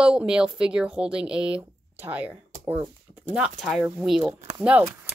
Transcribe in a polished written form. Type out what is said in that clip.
Male figure holding a tire. Or not tire, wheel. No.